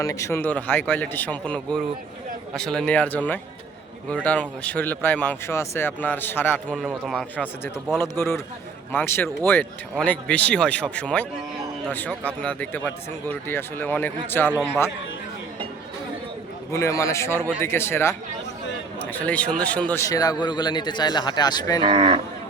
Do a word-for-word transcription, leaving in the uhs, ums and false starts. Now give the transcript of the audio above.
অনেক সুন্দর high quality সম্পন্ন গরু আসলে নেয়ার জন্য। গরুটার শরীরে প্রায় মাংস আছে আপনার সাড়ে আট মনের মতো মাংস আছে, যেহেতু বলদ গরুর মাংসের ওয়েট অনেক বেশি হয় সব সময়। দর্শক, আপনারা দেখতে পারতেছেন গরুটি আসলে অনেক উঁচা লম্বা, গুণে মানে সর্বদিকে সেরা। আসলে এই সুন্দর সুন্দর সেরা গরুগুলো নিতে চাইলে হাটে আসবেন।